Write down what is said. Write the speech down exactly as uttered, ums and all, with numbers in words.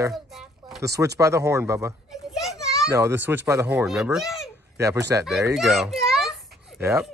The switch by the horn, Bubba. No, the switch by the horn, remember? Yeah, push that. There you go. Yep.